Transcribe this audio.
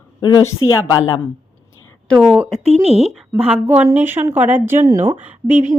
রসিয়া বালাম। তো তিনি ভাগ্য অন্বেষণ করার জন্য বিভিন্ন